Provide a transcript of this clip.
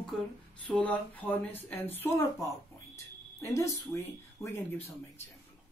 Cooker, solar furnace and solar power point. In this way, we can give some example.